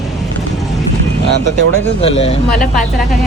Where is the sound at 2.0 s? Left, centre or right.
Left.